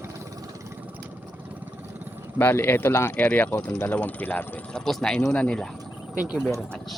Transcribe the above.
Bali, eto lang ang area ko, itong dalawang pilapil. Tapos na, inuna nila. Thank you very much.